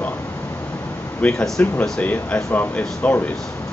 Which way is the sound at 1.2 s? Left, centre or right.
Centre.